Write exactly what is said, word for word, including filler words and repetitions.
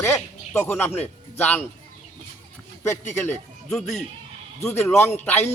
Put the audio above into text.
তখন আপনি যান প্র্যাকটিক্যালে, যদি যদি লং টাইম।